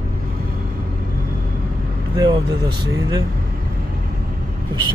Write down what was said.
Gde ovde da se ide?